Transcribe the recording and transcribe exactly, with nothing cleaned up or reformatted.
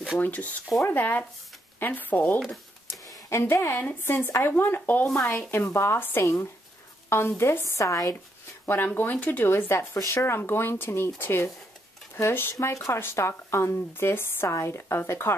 You're going to score that and fold. And then, since I want all my embossing on this side, what I'm going to do is that for sure I'm going to need to push my cardstock on this side of the card.